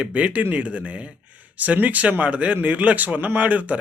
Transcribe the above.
ಭೇಟಿ ನೀಡದೇ, ಸಮೀಕ್ಷೆ ಮಾಡದೆ ನಿರ್ಲಕ್ಷ್ಯವನ್ನು ಮಾಡಿರ್ತಾರೆ.